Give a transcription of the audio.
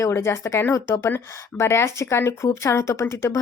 एवढं जास्त काय नव्हतं, पण बऱ्याच ठिकाणी खूप छान होतं. पण तिथे.